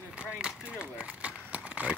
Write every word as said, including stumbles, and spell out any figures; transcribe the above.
The train's still there. Right.